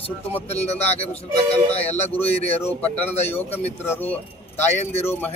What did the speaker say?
ಸುತ್ತಮುತ್ತಲಿನಿಂದ ಆಗಮಿಸಿರ್ತಕ್ಕಂಥ ಎಲ್ಲ ಗುರು ಹಿರಿಯರು, ಪಟ್ಟಣದ ಯುವಕ ಮಿತ್ರರು, ತಾಯಂದಿರು, ಮಹಿಳೆಯರು.